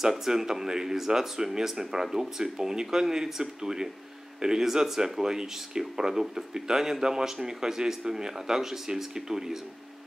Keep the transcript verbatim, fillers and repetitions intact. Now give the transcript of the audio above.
С акцентом на реализацию местной продукции по уникальной рецептуре, реализация экологических продуктов питания домашними хозяйствами, а также сельский туризм.